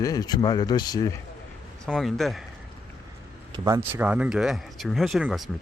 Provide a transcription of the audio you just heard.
주말 8시 상황인데 이렇게 많지가 않은 게 지금 현실인 것 같습니다.